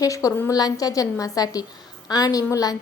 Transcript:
विशेष करून मुलांच्या जन्मासाठी आणि मुलांच्या.